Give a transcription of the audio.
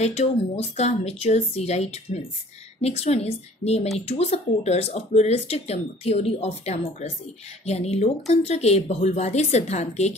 Pareto, Mosca, Michels, Wright, Mills. Next one is name any two supporters of pluralistic theory of democracy, यानी लोकतंत्र के बहुलवादी सिद्धांत के।